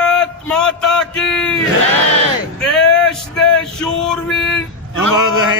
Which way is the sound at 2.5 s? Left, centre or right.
Centre.